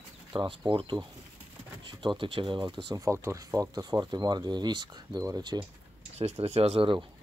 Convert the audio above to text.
Transportul și toate celelalte sunt factori foarte mari de risc, deoarece se stresează rău.